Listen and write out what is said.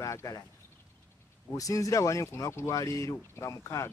Baagalana. Ng'osinziira wano ku lunaku lwaleero nga 6.